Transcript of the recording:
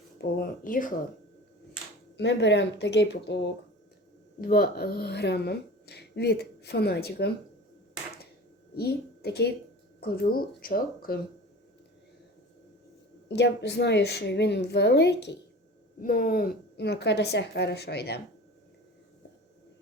Поїхали. Ми беремо такий поплавок 2 грама від Фанатіка і такий крючок. Я знаю, що він великий, але на карася хорошо йде.